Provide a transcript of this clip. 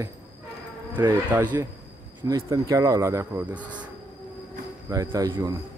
Trei etaje și noi stăm chiar la ăla de acolo de sus, la etajul 1.